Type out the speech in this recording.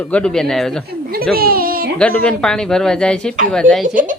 ગડુબેન આવ્યો. જો જો, ગડુબેન પાણી ભરવા જાય છે, પીવા જાય છે.